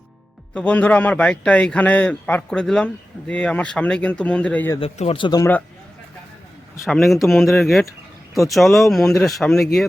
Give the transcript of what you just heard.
তো বন্ধুরা, আমার বাইকটা এইখানে পার্ক করে দিলাম, দিয়ে আমার সামনে কিন্তু মন্দির, এই যে দেখতে পাচ্ছ তোমরা, সামনে কিন্তু মন্দিরের গেট। তো চলো মন্দিরের সামনে গিয়ে।